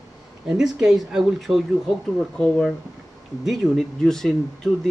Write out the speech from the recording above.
In this case, I will show you how to recover the unit using two